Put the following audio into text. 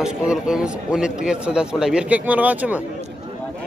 Qo'zil qo'yimiz 17 ga savdosi bo'lyapti. Erkakmi, urg'ochimi?